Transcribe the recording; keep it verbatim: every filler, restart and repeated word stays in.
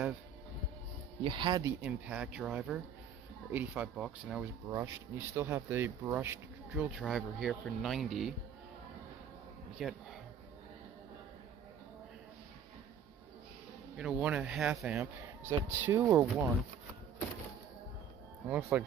You had the impact driver for eighty-five bucks, and that was brushed. And you still have the brushed drill driver here for ninety. You get, you get a one and a half amp. Is that two or one? It looks like